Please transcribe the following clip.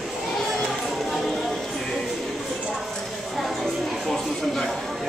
Enforcement.